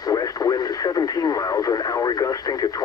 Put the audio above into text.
West wind 17 miles an hour gusting to